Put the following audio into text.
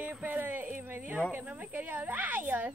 Pero y me dijo que no me quería hablar. Ay, yo.